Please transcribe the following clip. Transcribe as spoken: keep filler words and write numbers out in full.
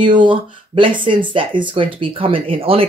New blessings that is going to be coming in.